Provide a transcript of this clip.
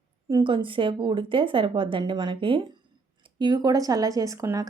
ఇంకొంచెంసేపు ఉడికితే సరిపోద్దండి మనకి. ఇవి కూడా చల్ల చేసుకున్నాక.